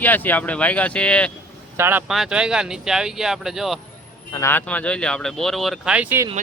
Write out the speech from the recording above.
ગયા છીએ આપણે, વાગ્યા છે 5:30 વાગ્યા, નીચે આવી ગયા આપણે જો. અને હાથમાં જોઈ લો, આપણે બોર વોર ખાય છે ને.